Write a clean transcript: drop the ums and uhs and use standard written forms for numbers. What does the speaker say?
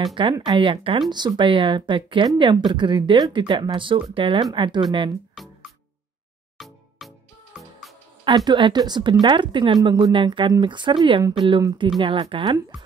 Akan ayakan supaya bagian yang bergerindil tidak masuk dalam adonan. Aduk-aduk sebentar dengan menggunakan mixer yang belum dinyalakan.